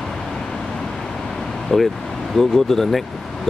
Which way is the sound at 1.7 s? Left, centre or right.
Centre.